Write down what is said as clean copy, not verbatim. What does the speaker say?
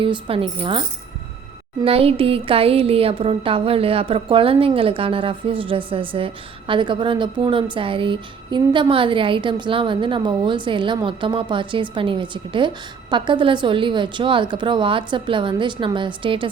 Use பண்ணிக்கலாம். Nightie, கைலி, அப்புறம் towel, அப்புறம் குழந்தைங்களுக்கான ரஃப்யூஸ் ட்ரெஸ்ஸஸ்ஸு, அதுக்கப்புறம் இந்த பூனம் சாரீ, இந்த மாதிரி ஐட்டம்ஸ்லாம் வந்து நம்ம ஹோல்சேலில் மொத்தமாக பர்ச்சேஸ் பண்ணி வச்சுக்கிட்டு பக்கத்தில் சொல்லி வச்சோம். அதுக்கப்புறம் வாட்ஸ்அப்பில் வந்து நம்ம ஸ்டேட்டஸ்.